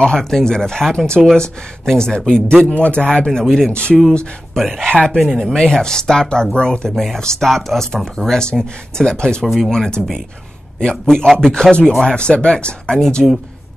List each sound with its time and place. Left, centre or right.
0.0 s a man's voice: centre
3.3 s speech: centre
3.7 s a man's voice: left
4.6 s speech: centre
4.9 s speech: centre
5.2 s speech: centre
5.5 s speech: centre
7.3 s speech: centre